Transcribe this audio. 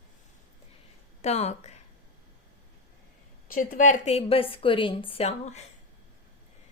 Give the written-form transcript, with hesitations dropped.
Так. Четвертий без корінця.